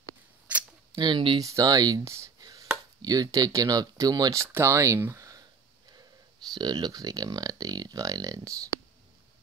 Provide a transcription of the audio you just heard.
And besides, you're taking up too much time. So it looks like I might have to use violence.